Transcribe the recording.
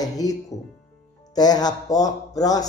É rico, terra próspera.